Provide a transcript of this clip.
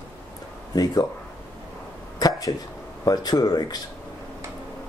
And he got captured by Tuaregs.